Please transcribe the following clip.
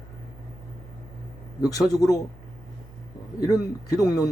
역사적으로 이런 기독론.